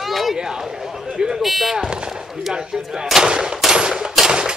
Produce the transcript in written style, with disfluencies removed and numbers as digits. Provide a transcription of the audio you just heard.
Slow? Yeah, okay. If you're gonna go fast, you gotta shoot fast.